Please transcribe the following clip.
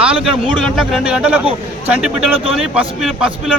3 గంటలకు 2 గంటలకు చంటి బిడ్డలతోని పసిపిల్లల.